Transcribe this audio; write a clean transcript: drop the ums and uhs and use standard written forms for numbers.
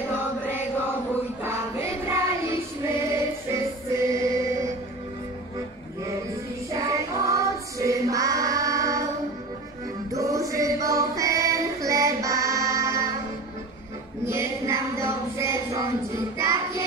Dobrego wójta wybraliśmy wszyscy. Więc dzisiaj otrzymał duży bochen chleba. Niech nam dobrze rządzi takie.